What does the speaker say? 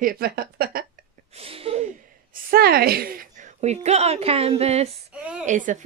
About that. So we've got our canvas. It's a